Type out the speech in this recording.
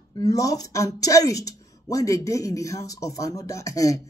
loved and cherished when they dey in the hands of another.